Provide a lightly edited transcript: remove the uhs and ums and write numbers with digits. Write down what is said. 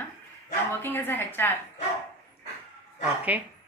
I'm working as a HR. Okay.